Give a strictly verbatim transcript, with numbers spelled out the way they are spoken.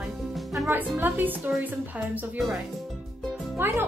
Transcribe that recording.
And write some lovely stories and poems of your own. Why not?